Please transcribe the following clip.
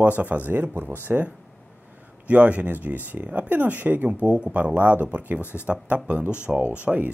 Possa fazer por você? Diógenes disse: apenas chegue um pouco para o lado porque você está tapando o sol, só isso.